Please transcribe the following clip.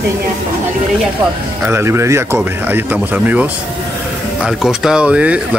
La librería Kobe. A la librería Kobe, ahí estamos, amigos. Al costado de la